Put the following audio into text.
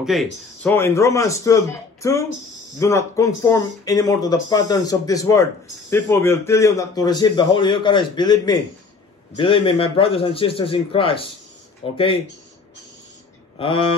Okay, so in Romans 12:2, do not conform anymore to the patterns of this world. People will tell you not to receive the Holy Eucharist. Believe me. Believe me, my brothers and sisters in Christ. Okay?